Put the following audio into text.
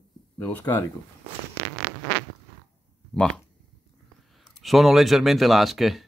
Dello scarico. Ma sono leggermente lasche.